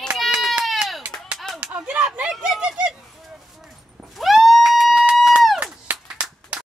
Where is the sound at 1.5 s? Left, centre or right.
Centre.